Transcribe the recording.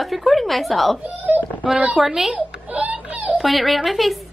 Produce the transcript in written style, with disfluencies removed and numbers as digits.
I was recording myself. You want to record me? Point it right at my face.